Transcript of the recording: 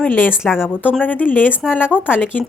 আমি লেস লাগাবো। তোমরা যদি লেস না লাগাও তাহলে কিন্তু